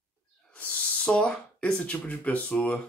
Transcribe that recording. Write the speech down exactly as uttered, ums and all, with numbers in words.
Só esse tipo de pessoa.